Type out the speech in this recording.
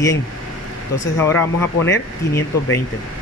Entonces ahora vamos a poner 520.